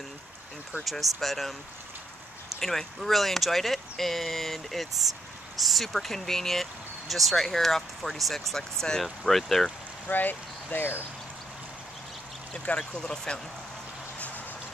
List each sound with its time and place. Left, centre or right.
0.7 s speech: centre
2.6 s speech: centre
10.0 s speech: left
12.5 s speech: centre